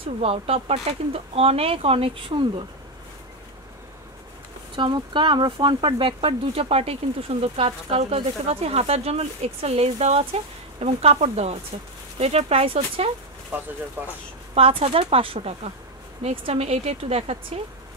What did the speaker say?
Wow, top পার্টটা কিন্তু অনেক অনেক সুন্দর, চমৎকার। আমরা front part, back part দুইটা পার্টেই কিন্তু সুন্দর কাজ কারুকাজ দেখতে পাচ্ছি। হাতার জন্য এক্সট্রা লেস দেওয়া আছে এবং কাপড় দেওয়া আছে। তো এটার প্রাইস হচ্ছে 5500 টাকা। নেক্সট আমি এইটা একটু দেখাচ্ছি।